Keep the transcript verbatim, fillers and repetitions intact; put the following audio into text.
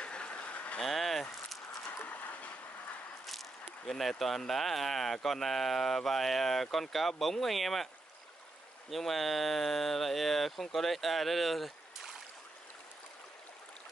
À, bên này toàn đá. À còn à, vài à, con cá bống anh em ạ. Nhưng mà lại không có đây. À đây đây.